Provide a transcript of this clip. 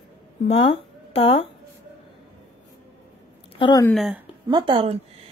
مطر، مطر.